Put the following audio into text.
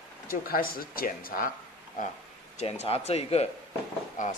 就开始检查啊，检查这一个。